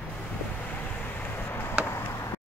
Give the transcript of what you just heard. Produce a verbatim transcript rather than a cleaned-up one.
(no speech)